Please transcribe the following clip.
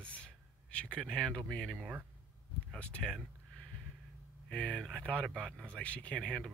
She couldn't handle me anymore. I was 10. And I thought about it, and I was like, she can't handle